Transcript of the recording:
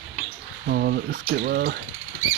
और इसके बाद।